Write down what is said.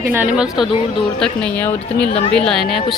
लेकिन एनिमल्स तो दूर दूर तक नहीं है और इतनी लंबी लाइन है, कुछ।